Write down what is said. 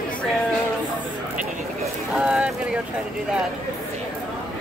So I'm gonna go try to do that.